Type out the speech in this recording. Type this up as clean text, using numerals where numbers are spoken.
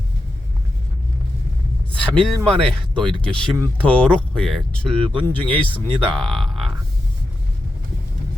3일 만에 또 이렇게 쉼터로 출근 중에 있습니다.